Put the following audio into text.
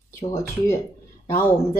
求和区域，然后我们。